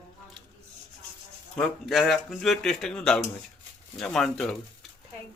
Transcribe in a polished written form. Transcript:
যাই হোক, কিন্তু এর টেস্টটা কিন্তু দারুণ হয়েছে, এটা মানতে হবে। Thank.